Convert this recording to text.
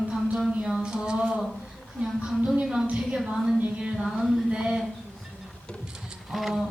감정이어서 그냥 감독님이랑 되게 많은 얘기를 나눴는데.